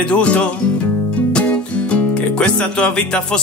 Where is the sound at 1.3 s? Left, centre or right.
Left.